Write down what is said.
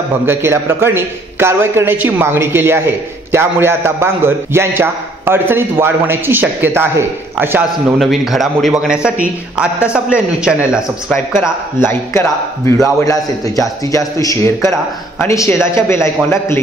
भंग केल्याप्रकरणी कारवाई करण्याची मागणी केली आहे. त्यामुळे आता बांगर यांच्या अडचणीत वाढ होण्याची शक्यता आहे. अशाच नवनवीन घडामोडी बघण्यासाठी आत्ताच आपल्या न्यूज चॅनलला सबस्क्राईब करा, लाईक करा, व्हिडिओ आवडला असेल तर जास्तीत जास्त शेअर करा आणि शेजारच्या बेल आयकॉनला क्लिक.